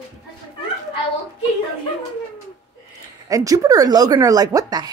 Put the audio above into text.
I will kill you. And Jupiter and Logan are like, what the